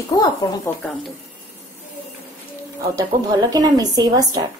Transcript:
ଆପଣ ପକାନ୍ତୁ ଆଉ ତାକୁ ଭଲ କିନା ମିଶେଇବା ଷ୍ଟାର୍ଟ।